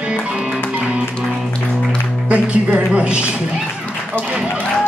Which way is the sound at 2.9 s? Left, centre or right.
Right.